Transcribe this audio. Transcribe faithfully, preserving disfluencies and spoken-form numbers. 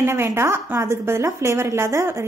எண்ணெய் வேண்டாம், அதுக்கு பதிலாக ஃப்ளேவர் இல்லாத